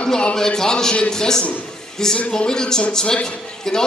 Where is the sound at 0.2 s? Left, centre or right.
Left.